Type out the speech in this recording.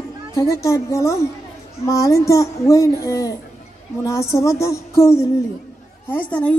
Kaga qayb galo maalinta weyn ee munaasabadda 1-da Luulyo. Heestan.